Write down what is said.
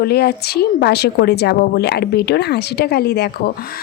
চলে যাচ্ছি বাসে করে যাব বলে। আর বেটুর হাসিটা খালি দেখো।